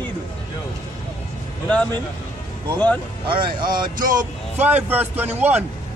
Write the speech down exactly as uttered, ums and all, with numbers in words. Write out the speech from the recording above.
Do. You know what I mean? Go on. All right, uh, Job five verse twenty-one.